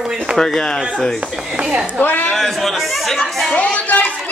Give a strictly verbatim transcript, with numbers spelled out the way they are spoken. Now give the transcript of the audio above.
For God's sake. Yeah. What You guys want a six? Roll the dice.